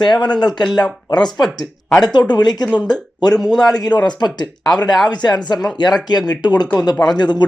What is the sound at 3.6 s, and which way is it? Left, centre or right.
Speech, left.